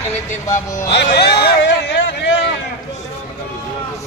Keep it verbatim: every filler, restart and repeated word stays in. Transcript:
Nitin Babu.